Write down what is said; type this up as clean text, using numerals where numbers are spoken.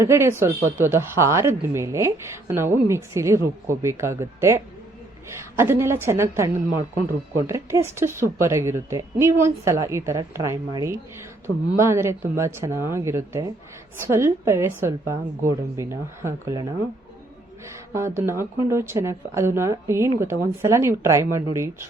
ಹೊರಗಡೆ ಸ್ವಲ್ಪ ಹೊತ್ತು ಅದು ಹಾರದ ಮೇಲೆ ನಾವು ಮಿಕ್ಸಿಲಿ ರುಬ್ಕೋಬೇಕಾಗುತ್ತೆ. ಅದನ್ನೆಲ್ಲ ಚೆನ್ನಾಗಿ ತಣ್ಣಗೆ ಮಾಡ್ಕೊಂಡು ರುಬ್ಕೊಂಡ್ರೆ ಟೇಸ್ಟ್ ಸೂಪರಾಗಿರುತ್ತೆ. ನೀವು ಒಂದು ಸಲ ಈ ಥರ ಟ್ರೈ ಮಾಡಿ, ತುಂಬ ಅಂದರೆ ತುಂಬ ಚೆನ್ನಾಗಿರುತ್ತೆ. ಸ್ವಲ್ಪವೇ ಸ್ವಲ್ಪ ಗೋಡಂಬಿನ ಹಾಕೊಳ್ಳೋಣ. ಅದನ್ನು ಹಾಕ್ಕೊಂಡು ಚೆನ್ನಾಗಿ ಅದನ್ನು ಏನು ಗೊತ್ತಾ, ಒಂದು ಸಲ ನೀವು ಟ್ರೈ ಮಾಡಿ ನೋಡಿ.